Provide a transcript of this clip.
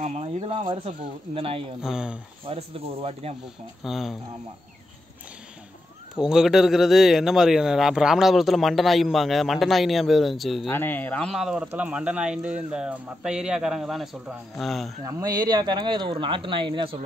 ஆமாம், இதெல்லாம் வருஷ பூ. இந்த நாய் வந்து வருஷத்துக்கு ஒரு வாட்டி தான் பூக்கும். ஆமாம். இப்போ உங்ககிட்ட இருக்கிறது என்ன மாதிரி? அப்புறம் ராமநாதபுரத்தில் மண்டை நாயும்பாங்க, மண்டை நாயின்னு ஏன் பேர் வந்துச்சு இதுக்கு? ஆனே, ராமநாதபுரத்தில் மண்டை நாயின்னு இந்த மற்ற ஏரியாக்காரங்க தானே சொல்கிறாங்க. நம்ம ஏரியாக்காரங்க இதை ஒரு நாட்டு நாயின்னு தான் சொல்லுவாங்க.